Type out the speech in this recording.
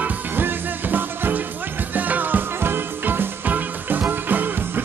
Really said, Papa, don't you put me down.